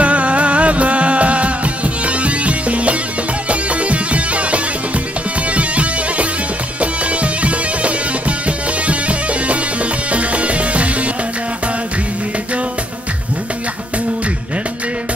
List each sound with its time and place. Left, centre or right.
0.0 s music: right